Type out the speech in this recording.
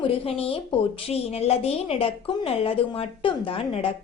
முருகனே போற்றி. நல்லதே நடக்கும், நல்லது மட்டும்தான் நடக்கும்.